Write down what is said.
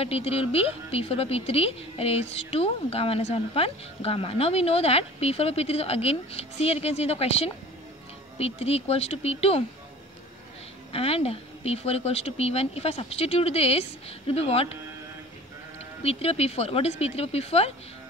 T3 will be P4 by P3 raised to gamma minus 1 upon gamma. Now we know that P4 by P3 is again, see here you can see the question, P3 equals to P2 and P4 equals to P1. If I substitute this, it will be what? P3 by P4. What is P3 by P4?